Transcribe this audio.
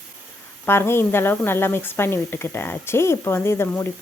பாருங்கள், இந்த அளவுக்கு நல்லா மிக்ஸ் பண்ணி விட்டுக்கிட்டாச்சு. இப்போ வந்து இதை மூடி.